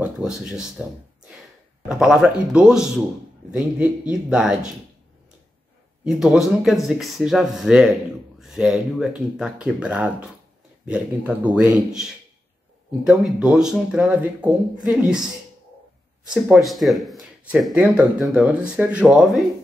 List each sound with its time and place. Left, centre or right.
0.0 s speech: centre
1.9 s speech: centre
6.0 s speech: centre
16.4 s speech: centre